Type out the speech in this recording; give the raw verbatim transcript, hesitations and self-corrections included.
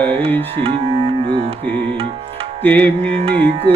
সিন্ধুতে, তেমনি।